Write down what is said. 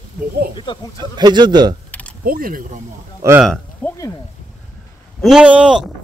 뭐고? 일단 공 찾으러. 해저드. 보기네, 그러면. 예. 보기네. 우와!